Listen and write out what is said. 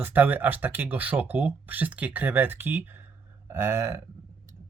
Dostały aż takiego szoku wszystkie krewetki.